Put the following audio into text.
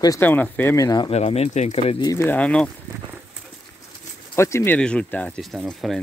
Questa è una femmina veramente incredibile, hanno ottimi risultati, stanno offrendo.